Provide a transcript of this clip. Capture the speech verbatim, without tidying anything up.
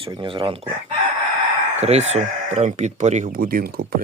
Сьогодні зранку крису прямо під поріг будинку.